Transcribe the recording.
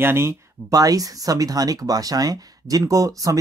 यानी 22 संवैधानिक भाषाएं जिनको